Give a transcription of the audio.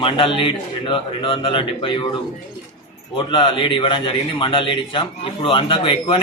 Mandal lead 277 ఓట్ల lead ఇవ్వడం జరిగింది. మండల్ లీడ్ ఇచ్చాం. ఇప్పుడు అంతకు ఎక్కువనే.